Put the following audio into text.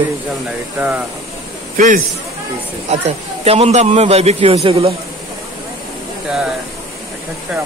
এটা পিস। আচ্ছা, কেমন দাম ভাই বিক্রি হয়েছে এগুলো?